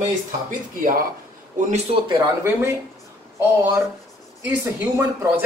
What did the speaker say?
में स्थापित किया 1993 में, और इस ह्यूमन प्रोजेक्ट।